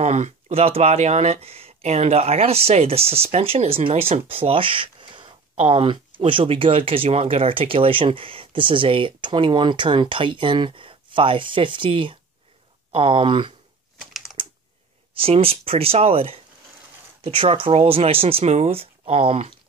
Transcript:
Without the body on it. And I gotta say, the suspension is nice and plush, which will be good because you want good articulation. This is a 21 turn Titan 550. Seems pretty solid. The truck rolls nice and smooth.